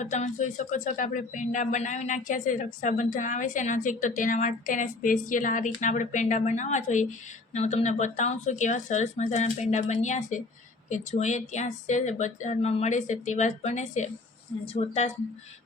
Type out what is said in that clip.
તમે જોઈ શકો છો કે આપણે પેંડા બનાવી નાખ્યા છે. રક્ષાબંધન આવે છે નજીક, તો તેના માટે સ્પેશિયલ આ રીતના આપણે પેંડા બનાવવા જોઈએ. અને હું તમને બતાવું છું કે એવા સરસ મજાના પેંડા બન્યા છે કે જોઈએ ત્યાં છે બજારમાં મળે છે તેવા જ બને છે. જોતાં જ.